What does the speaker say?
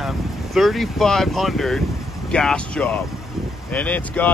3500 gas job, and it's got